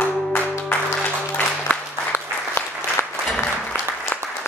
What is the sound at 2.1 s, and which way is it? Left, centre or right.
Applause, left.